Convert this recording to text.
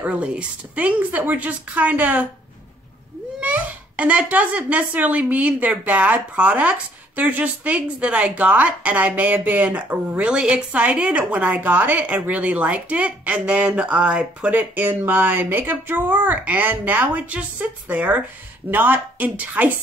Released. Things that were just kind of meh. And that doesn't necessarily mean they're bad products. They're just things that I got and I may have been really excited when I got it and really liked it. And then I put it in my makeup drawer and now it just sits there, not enticing.